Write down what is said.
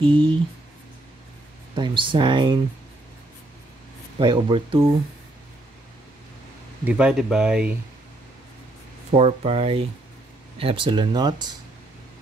P times sine pi over 2 divided by 4 pi epsilon naught.